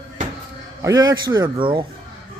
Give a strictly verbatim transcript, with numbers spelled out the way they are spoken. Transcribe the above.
Are you actually a girl?